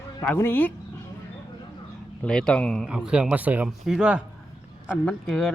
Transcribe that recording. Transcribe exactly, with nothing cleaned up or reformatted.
หลายกว่านี้อีก เลยต้องเอาเครื่องมาเสริม ดีด้วยอันมันเจอ